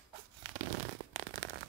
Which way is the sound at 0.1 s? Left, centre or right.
Right.